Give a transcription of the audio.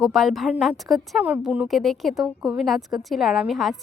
গোপাল ভাঁড় নাচ করছে, আমার বুনুকে দেখে তো খুবই নাচ করছিল আর আমি হাসছি।